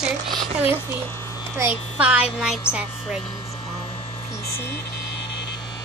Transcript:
And we play Five Nights at Freddy's on PC.